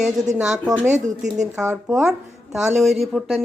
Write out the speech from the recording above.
যদি না কমে 2-3 দিন খাওয়ার পর, তাহলে ওই রিপোর্টটা।